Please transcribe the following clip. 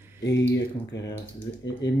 Ei, é com caraças. É.